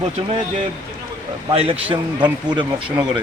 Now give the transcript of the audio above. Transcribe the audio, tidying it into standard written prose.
নির্বাচনে যে by election Dhanpur এবং বক্সনগরে।